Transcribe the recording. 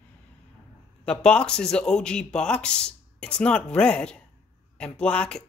The box is the OG box. It's not red and black.